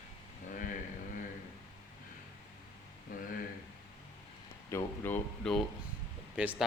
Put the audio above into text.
เอ้ยเอ้ย เอ้ย ดูดูดู เพสต